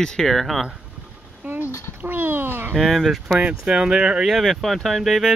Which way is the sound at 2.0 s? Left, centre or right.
Right.